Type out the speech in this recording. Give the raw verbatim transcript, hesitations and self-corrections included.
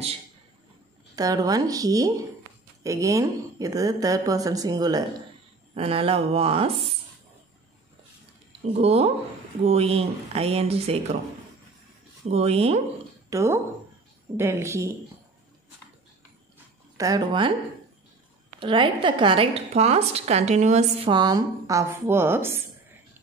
Third one, he, again இது third person singular, அதனால் was. Go, going, I N G சேர்க்குறோம், going to Delhi. Third one, write the correct past continuous form of verbs.